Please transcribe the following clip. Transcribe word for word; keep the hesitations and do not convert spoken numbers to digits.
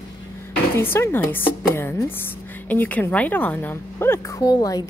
These are nice bins, and you can write on them. What a cool idea.